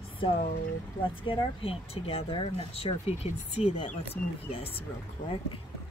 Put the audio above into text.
So let's get our paint together. I'm not sure if you can see that. Let's move this real quick.